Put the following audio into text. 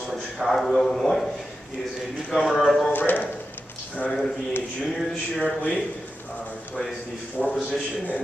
From Chicago, Illinois. He is a newcomer to our program. Going to be a junior this year, I believe. He plays the 4 position and